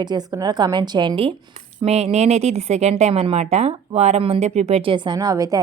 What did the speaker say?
చేసుకున్నారో కమెంట్ చేయండి. నేనైతే ఇది సెకండ్ టైం అనమాట. వారం ముందే ప్రిపేర్ చేశాను, అవైతే.